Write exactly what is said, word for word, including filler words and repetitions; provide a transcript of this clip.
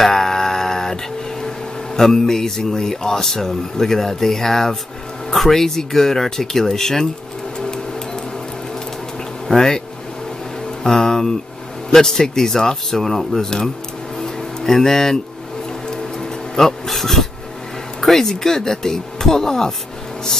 Bad. Amazingly awesome. Look at that. They have crazy good articulation. Right? Um, let's take these off so we don't lose them. And then, oh, crazy good that they pull off.